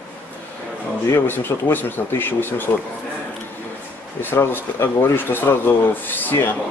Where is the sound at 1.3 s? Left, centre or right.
Left.